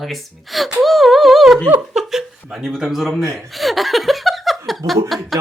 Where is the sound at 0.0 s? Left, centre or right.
Centre.